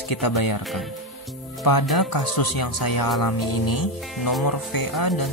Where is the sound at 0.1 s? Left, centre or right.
Left.